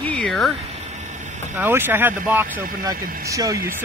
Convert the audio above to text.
Here, I wish I had the box open and I could show you.